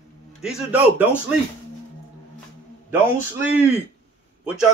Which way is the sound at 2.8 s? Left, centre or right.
Centre.